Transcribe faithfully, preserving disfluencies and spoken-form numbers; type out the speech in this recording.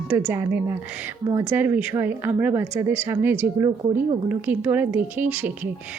জানে না। মজার বিষয়, আমরা বাচ্চাদের সামনে যেগুলো করি ওগুলো কিন্তু ওরা দেখেই শেখে।